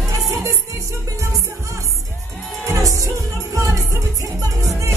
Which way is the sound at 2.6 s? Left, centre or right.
Right.